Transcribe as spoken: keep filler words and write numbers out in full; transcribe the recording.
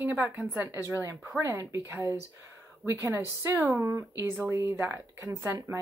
About consent is really important because we can assume easily that consent might